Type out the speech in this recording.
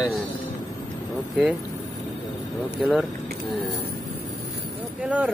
Oke. Oke, Lur. Nah. Oke, Lur.